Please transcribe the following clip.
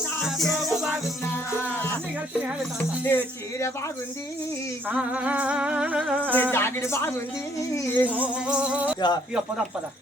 నా ప్రోగు బాగుందా? అన్ని కలిసి తాత. నీ చీర బాగుంది, నీ జాకెట్ బాగుంది. ఇక పదం పద.